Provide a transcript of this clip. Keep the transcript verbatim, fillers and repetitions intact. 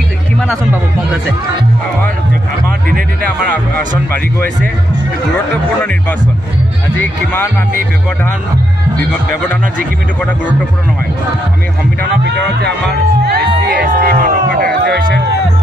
কিমান আসন পাব কংগ্ৰেছে? আমাৰ আমাৰ দিনে দিনে আমাৰ আসন বাঢ়ি গৈ আছে। গুৰুত্বপূৰ্ণ নিৰ্বাচন। আজি কিমান আমি ব্যৱধান ব্যৱধানত জিকিম, এইটো কথা গুৰুত্বপূৰ্ণ নহয়। আমি সংবিধানৰ ভিতৰত যে আমাৰ S C, S T মানুহৰ কাৰণে ৰিজাৰ্ভেশ্যন।